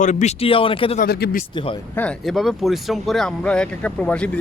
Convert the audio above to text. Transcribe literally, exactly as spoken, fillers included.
বৃষ্টি অনেক ক্ষেত্রে তাদেরকে ভিজতে হয়। হ্যাঁ, এভাবে পরিশ্রম করে আমরা এক একটা প্রবাসী।